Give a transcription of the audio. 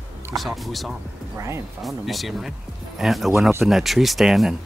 Who saw him? Ryan found him. You see him, Ryan? Yeah, I went up in that tree stand and